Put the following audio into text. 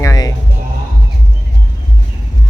ไง